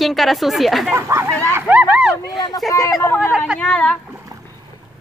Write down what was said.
En cara sucia. Quedarse una comida no cae mal una bañada.